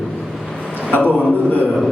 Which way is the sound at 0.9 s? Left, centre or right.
Left.